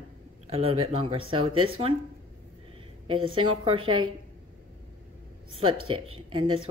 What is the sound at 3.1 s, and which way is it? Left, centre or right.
Speech, right.